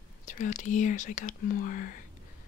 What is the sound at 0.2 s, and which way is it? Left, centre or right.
Speech, left.